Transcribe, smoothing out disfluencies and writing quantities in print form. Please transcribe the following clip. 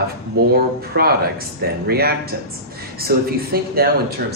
More products than reactants. So if you think now in terms